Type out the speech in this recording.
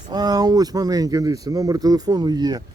А ось маленький, дивіться, номер телефону є.